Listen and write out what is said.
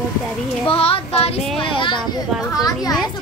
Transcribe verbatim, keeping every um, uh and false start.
बहुत प्यारी है। बहुत बारिश मैं और बाबू बालकोनी में।